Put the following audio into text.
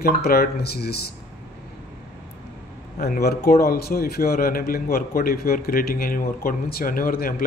And private messages. And workcode also, if you are enabling workcode, if you are creating any workcode, means whenever the employee